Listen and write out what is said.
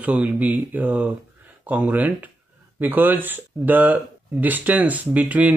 Also will be congruent, because the distance between